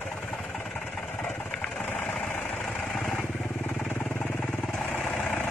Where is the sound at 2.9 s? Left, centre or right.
Centre.